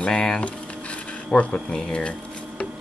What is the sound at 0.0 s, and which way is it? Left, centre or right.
Speech, left.